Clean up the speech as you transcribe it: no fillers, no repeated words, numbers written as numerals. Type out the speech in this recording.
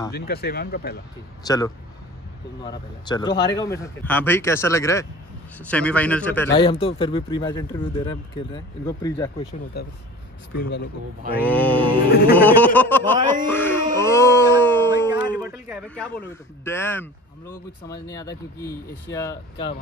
जिनका सेम है उनका पहला। चलो। तुम तुम्हारा पहला। चलो। जो हारेगा वो मेरे साथ खेलेगा। हाँ भाई, कैसा लग रहा है सेमीफाइनल से पहले? भाई हम तो फिर भी pre match interview दे रहे हैं, खेल रहे हैं। इनको प्री इजैकुलेशन होता है बस स्पेन वालों को। भाई। भाई, क्या रिबटल क्या है भाई, क्या बोलोगे तुम? डैम। हम लोगों को कुछ समझ नहीं आता क्योंकि एशिया का।